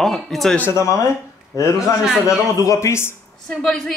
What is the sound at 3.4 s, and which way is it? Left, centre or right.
Speech, centre.